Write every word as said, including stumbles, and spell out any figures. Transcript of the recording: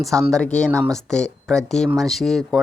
అందరికీ నమస్తే. ప్రతి మనిషికి కూడా.